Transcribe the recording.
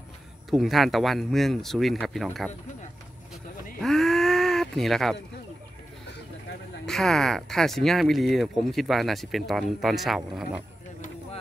ทุ่งทานตะวันเมืองสุรินทร์ครับพี่น้องครับ ป๊าดนี่แหละครับ ถ้าสิงามอีหลีผมคิดว่าน่าสิเป็นตอนเช้านะครับเนาะ